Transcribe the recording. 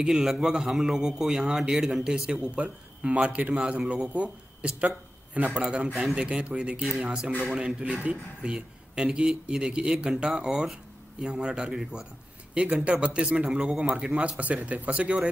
कि लगभग हम लोगों को यहाँ 1.5 घंटे से ऊपर मार्केट में आज हम लोगों को स्टक रहना पड़ा। अगर हम टाइम देखें तो ये देखिए यहाँ से हम लोगों ने एंट्री ली थी और ये यानी कि ये देखिए 1 घंटा और यह हमारा टारगेट हिट हुआ था। 1 घंटा 32 मिनट हम लोगों को मार्केट में आज फंसे रहते। फंसे क्यों रहे?